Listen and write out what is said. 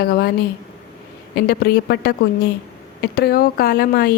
ഭഗവാനെ, എന്റെ പ്രിയപ്പെട്ട കുഞ്ഞെ, എത്രയോ കാലമായി.